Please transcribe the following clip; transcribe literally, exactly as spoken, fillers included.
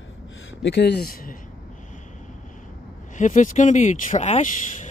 Because if it's gonna be trash,